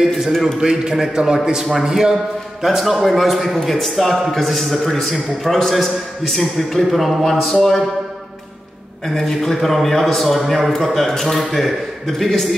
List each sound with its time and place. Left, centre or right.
0.6 s a man's voice: centre
9.0 s a man's voice: centre